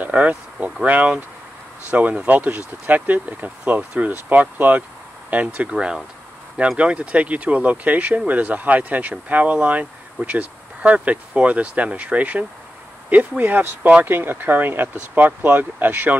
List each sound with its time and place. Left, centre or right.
0.0 s speech: right